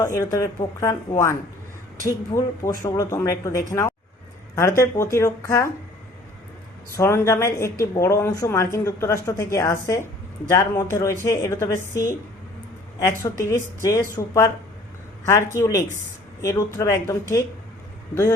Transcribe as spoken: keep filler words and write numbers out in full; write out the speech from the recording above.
এর উত্তর হবে পোখরান ওয়ান। ঠিক ভুল প্রশ্নগুলো তোমরা একটু দেখে নাও। ভারতের প্রতিরক্ষা সরঞ্জামের একটি বড় অংশ মার্কিন যুক্তরাষ্ট্র থেকে আসে, যার মধ্যে রয়েছে, এর উত্তর হবে সি একশো তিরিশ জে সুপার হারকিউলিস। এর উত্তর হবে একদম ঠিক। দুই।